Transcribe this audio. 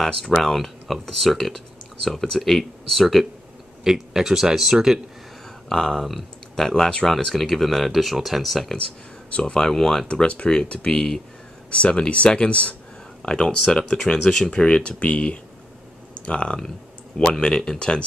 Last round of the circuit. So if it's an eight exercise circuit, that last round is going to give them that additional 10 seconds. So if I want the rest period to be 70 seconds, I don't set up the transition period to be 1 minute and 10